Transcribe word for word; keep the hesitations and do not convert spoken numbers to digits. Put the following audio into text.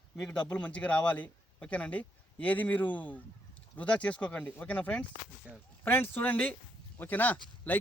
మీకు డబ్బులు మంచిగా రావాలి, ఓకేనండి. ఏది మీరు వృధా చేసుకోకండి, ఓకేనా ఫ్రెండ్స్? ఫ్రెండ్స్ చూడండి, ఓకేనా? లైక్.